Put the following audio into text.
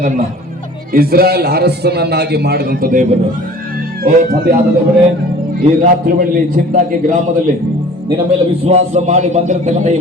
ಇಸ್ರಾಯೇಲ್ ಅರಸನನ್ನಾಗಿ ಮಾಡಿದಂತ ದೇವರು. ಓ ತಂದೆಯಾದ ದೇವರೇ, ಈ ರಾತ್ರಿ ವೇಳೆಯಲ್ಲಿ ಚಿಂತಾಕಿ ಗ್ರಾಮದಲ್ಲಿ ನಿನ್ನ ಮೇಲೆ ವಿಶ್ವಾಸ ಮಾಡಿ ಬಂದಿರತಕ್ಕಂಥ ಈ.